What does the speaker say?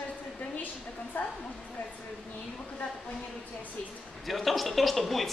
В дальнейшем до конца, можно сказать, своих дней, или вы когда-то планируете осесть? Дело в том, что то, что будет